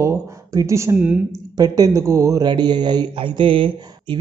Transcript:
Petition పెట్టేందుకు ready అయ్యాయి. అయితే.